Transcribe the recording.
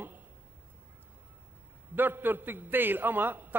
Dört dörtlük değil ama.